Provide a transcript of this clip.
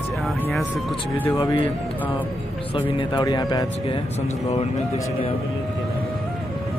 यहाँ से कुछ भी देखो, अभी सभी नेता और यहाँ पे आ चुके हैं संसद भवन में, देख सकते हैं आप।